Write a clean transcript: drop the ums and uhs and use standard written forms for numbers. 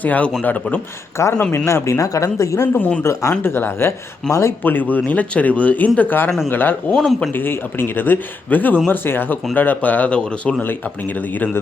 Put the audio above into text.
கொண்டாடப்படும். காரணம் என்ன அப்படின்னா, கடந்த 2-3 ஆண்டுகளாக மழைப்பொழிவு, நிலச்சரிவு இந்த காரணங்களால் ஓணம் பண்டிகை அப்படிங்கிறது வெகு விமர்சையாக கொண்டாடப்படாத ஒரு சூழ்நிலை அப்படிங்கிறது இருந்தது.